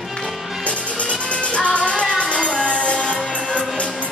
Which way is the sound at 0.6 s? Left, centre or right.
Left.